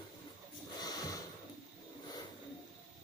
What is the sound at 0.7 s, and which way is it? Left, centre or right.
Snort, centre.